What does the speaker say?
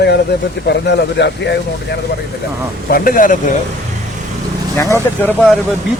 കാലത്തെ പറ്റി പറഞ്ഞാൽ അത് രാഷ്ട്രീയമായതുകൊണ്ട് ഞാനത് പറയുന്നില്ല. പണ്ട് കാലത്ത് ഞങ്ങളൊക്കെ ചെറുപ്പകാലത്ത് ബി.